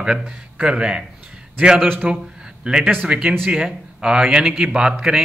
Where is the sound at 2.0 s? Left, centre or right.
Right.